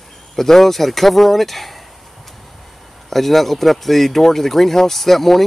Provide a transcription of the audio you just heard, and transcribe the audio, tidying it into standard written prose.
But those had a cover on it. I did not open up the door to the greenhouse that morning.